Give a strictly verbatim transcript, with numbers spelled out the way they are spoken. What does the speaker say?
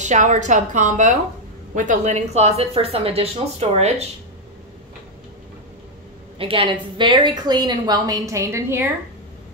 Shower tub combo with a linen closet for some additional storage. Again, it's very clean and well maintained in here.